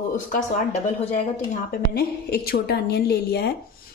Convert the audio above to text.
उसका स्वाद डबल हो जाएगा। तो यहाँ पे मैंने एक छोटा अनियन ले लिया है।